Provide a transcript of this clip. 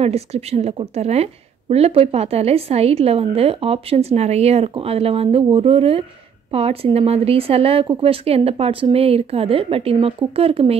நான் டிஸ்கிரிப்ஷனில் கொடுத்துட்றேன். உள்ளே போய் பார்த்தாலே சைடில் வந்து ஆப்ஷன்ஸ் நிறைய இருக்கும். அதில் வந்து ஒரு ஒரு பார்ட்ஸ் இந்த மாதிரி சில குக்வேர்ஸ்க்கு எந்த பார்ட்ஸுமே இருக்காது. பட் இந்த மாதிரி குக்கருக்கு.